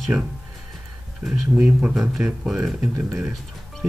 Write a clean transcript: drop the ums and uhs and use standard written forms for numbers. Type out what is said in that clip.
Es muy importante poder entender esto, ¿sí?